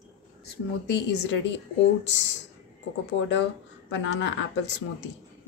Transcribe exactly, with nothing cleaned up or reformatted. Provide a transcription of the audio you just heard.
Smoothie is ready. Oats, cocoa powder, banana apple smoothie.